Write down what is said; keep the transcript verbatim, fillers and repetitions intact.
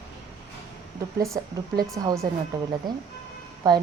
Duplex duplex house అన్నట్టు వీళ్ళది. పైన.